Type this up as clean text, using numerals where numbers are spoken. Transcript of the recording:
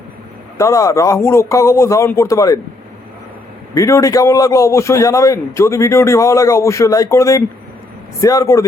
তারা রাহু রক্ষা কবচ ধারণ করতে পারেন। ভিডিওটি কেমন লাগলো অবশ্যই জানাবেন। যদি ভিডিওটি ভালো লাগে অবশ্যই লাইক করে দিন, শেয়ার করে দিন।